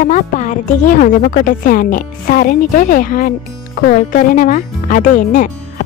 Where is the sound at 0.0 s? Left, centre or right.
Left.